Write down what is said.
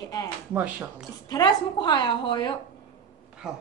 Aad. Maasha Allah. Stress ma ku hayaa, hooyo? Ha.